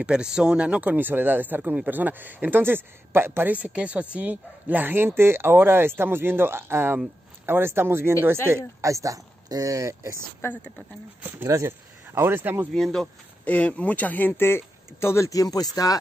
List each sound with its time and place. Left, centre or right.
0.0 s speech: centre; by 3.5 s right
3.5 s speech: centre; by 10.2 s right
10.5 s speech: centre
11.4 s speech: right
12.7 s speech: centre
13.5 s speech: left